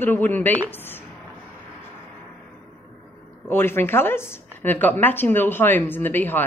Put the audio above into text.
Little wooden bees, all different colours, and they've got matching little homes in the beehive.